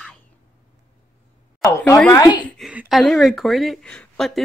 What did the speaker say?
All right. I didn't record it, but this.